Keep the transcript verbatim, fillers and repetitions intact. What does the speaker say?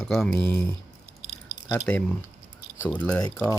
แล้วก็มี ถ้าเต็ม ศูนย์เลยก็